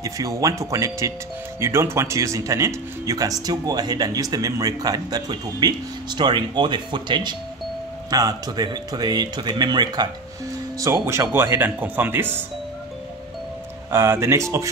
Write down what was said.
If you want to connect it, you don't want to use internet, you can still go ahead and use the memory card. That way it will be storing all the footage to the memory card. So we shall go ahead and confirm this. The next option.